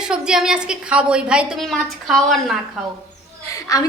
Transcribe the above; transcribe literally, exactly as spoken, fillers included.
সবজি আমি আজকে খাবোই ভাই, তুমি মাছ খাও আর না খাও। আমি।